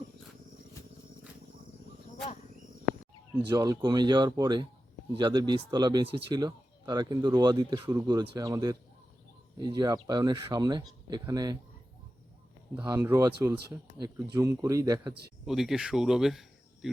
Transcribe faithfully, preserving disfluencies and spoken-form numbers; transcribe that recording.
জল কমে যাওয়ার পরে যাদের বীজতলা বেঁচে ছিল তারা কিন্তু রোয়া দিতে শুরু করেছে। আমাদের এই যে আপ্যায়নের সামনে এখানে ধান রোয়া চলছে, একটু জুম করেই দেখাচ্ছি। ওদিকে সৌরভের।